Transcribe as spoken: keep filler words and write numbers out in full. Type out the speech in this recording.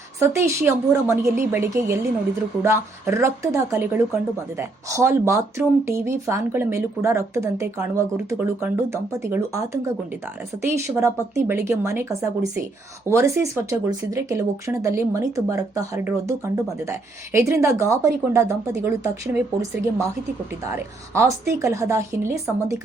ಸತೀಶ್ ಎಂಬುವರ ಮನೆಯಲ್ಲಿ ಬೆಳಿಗ್ಗೆ ಎಲ್ಲಿ ನೋಡಿದ್ರೂ ಕೂಡ ರಕ್ತದ ಕಲೆಗಳು ಕಂಡು ಬಂದಿದೆ. ಹಾಲ್, ಬಾತ್ರೂಮ್, ಟಿವಿ, ಫ್ಯಾನ್ಗಳ ಮೇಲೂ ಕೂಡ ರಕ್ತದಂತೆ ಕಾಣುವ ಗುರುತುಗಳು ಕಂಡು ದಂಪತಿಗಳು ಆತಂಕಗೊಂಡಿದ್ದಾರೆ. ಸತೀಶ್ ಅವರ ಪತ್ನಿ ಬೆಳಿಗ್ಗೆ ಮನೆ ಕಸಗುಡಿಸಿ ಒರೆಸಿ ಸ್ವಚ್ಛಗೊಳಿಸಿದ್ರೆ ಕೆಲವು ಕ್ಷಣದಲ್ಲಿ ಮನೆ ತುಂಬಾ ರಕ್ತ ಹರಡಿರೋದು ಕಂಡು ಬಂದಿದೆ. ಇದರಿಂದ ಗಾಬರಿಗೊಂಡ ದಂಪತಿಗಳು ತಕ್ಷಣವೇ ಪೊಲೀಸರಿಗೆ ಮಾಹಿತಿ ಕೊಟ್ಟಿದ್ದಾರೆ. ಆಸ್ತಿ ಕಲಹದ ಹಿನ್ನೆಲೆ ಸಂಬಂಧಿಕರು.